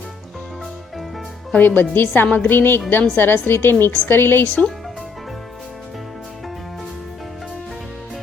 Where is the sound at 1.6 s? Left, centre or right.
Left.